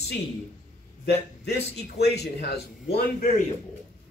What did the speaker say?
See that this equation has one variable.